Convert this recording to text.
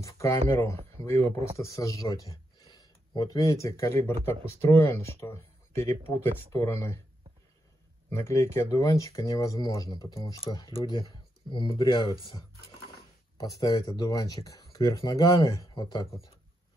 В камеру вы его просто сожжете. Вот видите, калибр так устроен, что перепутать стороны наклейки одуванчика невозможно, потому что люди умудряются поставить одуванчик кверх ногами, вот так вот.